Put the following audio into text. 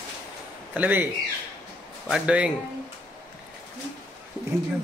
தலைவி, what doing?